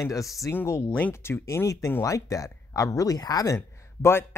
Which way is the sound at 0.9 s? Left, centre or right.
Left.